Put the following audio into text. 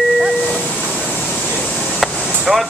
North.